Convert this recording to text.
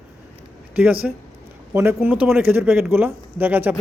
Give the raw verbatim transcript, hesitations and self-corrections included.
ঠিক আছে, অনেক উন্নত মানের খেজুর প্যাকেটগুলো দেখা যাচ্ছে।